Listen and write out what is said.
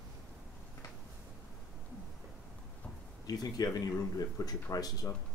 Do you think you have any room to put your prices up?